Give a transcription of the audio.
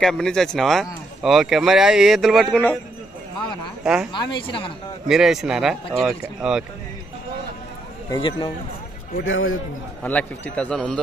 Camp నుంచి వచ్చినావా? Okay, మరి ఏ ఎద్దులు పట్టుకున్నావు? మీరే వేసినారా? Okay okay. ఏం చెప్పినావు? 1,50,000 ఉందో.